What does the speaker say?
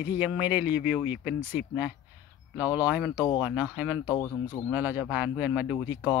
ที่ยังไม่ได้รีวิวอีกเป็น10นะ เรารอให้มันโตก่อนเนาะให้มันโตสูงๆแล้วเราจะพาเพื่อนมาดูที่กอ